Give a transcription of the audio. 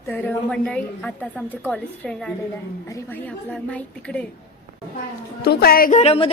तर मंडळी, आताच आमचे कॉलेज फ्रेंड आलेले आहे. अरे भाई, आपला माईक तिकडे. तू काय घरामध्ये?